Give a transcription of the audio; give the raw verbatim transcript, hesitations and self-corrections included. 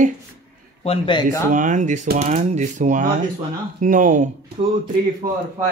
One bag. huh? This one, this one, this one. Not this one, huh? No. Two, three, four, five.